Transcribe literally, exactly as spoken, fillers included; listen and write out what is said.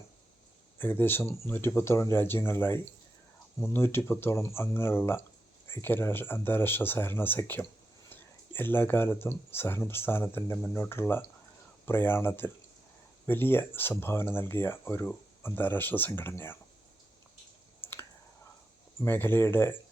ഏകദേശം നൂറ്റിപ്പത്തോളം രാജ്യങ്ങളിലായി മുന്നൂറ്റി പത്തോളം അംഗങ്ങളുള്ള ഐക്യരാഷ്ട്ര അന്താരാഷ്ട്ര സഹകരണ സഖ്യം എല്ലാ കാലത്തും സഹകരണ പ്രസ്ഥാനത്തിന്റെ മുന്നോട്ടുള്ള പ്രയാണത്തിൽ വലിയ സംഭാവന നൽകിയ ഒരു അന്താരാഷ്ട്ര സംഘടനയാണ്. മേഖലയുടെ.